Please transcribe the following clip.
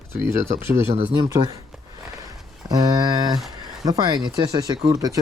Czyli że co, przywiezione z Niemczech. No fajnie, cieszę się, kurde, cieszę.